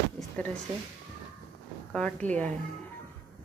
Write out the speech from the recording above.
इस तरह से काट लिया है।